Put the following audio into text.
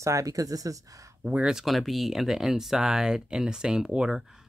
Side, because this is where it's going to be in the inside in the same order.